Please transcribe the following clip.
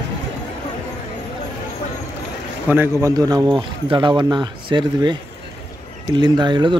ಕೊನೆಗೂ ಬಂದು ನಾವು ದಡವನ್ನು ಸೇರಿದ್ವಿ. ಇಲ್ಲಿಂದ ಇಳಿದು.